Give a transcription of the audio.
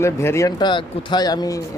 ভেরিয়েন্টটা কোথায় আমি।